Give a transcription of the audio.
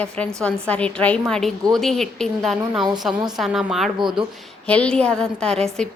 Friends, ಒಂದು ಸಾರಿ try ಮಾಡಿ. ಗೋಧಿ ಹಿಟ್ಟಿಂದನೂ ನಾವು ಸಮೋಸಾನ ಮಾಡ್ಬೋದು. ಹೆಲ್ದಿಯಾದಂಥ ರೆಸಿಪಿ.